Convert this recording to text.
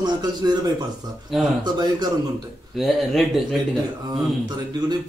నాకు కలిసి నేనే భయపడతాను, అంత భయంకరంగా ఉంటాయి. రెడ్ రెడ్ గా అంత రెడ్గా.